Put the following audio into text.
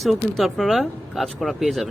কিন্তু আপনারা কাজ করা পেয়ে যাবেন।